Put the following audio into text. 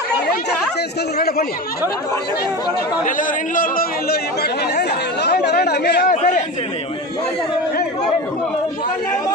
ఏం చేసుకుని రండి పని. సరే.